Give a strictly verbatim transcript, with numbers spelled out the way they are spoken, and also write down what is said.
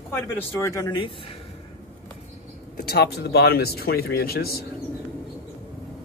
Quite a bit of storage underneath. The top to the bottom is twenty-three inches.